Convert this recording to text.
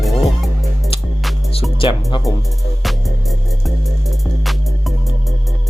สุดแจ่มครับผม